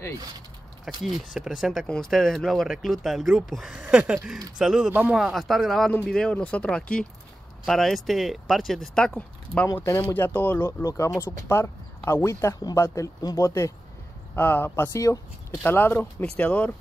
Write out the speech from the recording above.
Hey. Aquí se presenta con ustedes el nuevo recluta del grupo. Saludos, vamos a estar grabando un video nosotros aquí para este parche de estaco. Tenemos ya todo lo que vamos a ocupar. Agüita, un bote vacío, el taladro, mixteador.